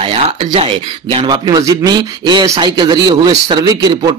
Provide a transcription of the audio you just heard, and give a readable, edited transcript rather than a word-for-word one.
जाए। ज्ञानवापी मस्जिद में ASI के जरिए हुए सर्वे की रिपोर्ट।